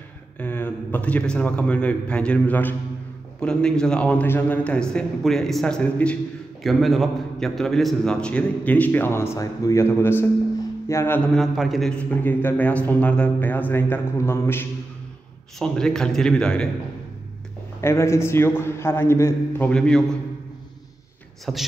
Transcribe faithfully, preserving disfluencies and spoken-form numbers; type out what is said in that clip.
Ee, batı cephesine bakan bölümde bir penceremiz var. Buranın en güzel avantajlarından bir tanesi, buraya isterseniz bir gömme dolap yaptırabilirsiniz rahat şekilde. Geniş bir alana sahip bu yatak odası. Yerler laminat parkede, süpürgelikler beyaz tonlarda, beyaz renkler kullanılmış. Son derece kaliteli bir daire. Evrak eksiği yok. Herhangi bir problemi yok. Satış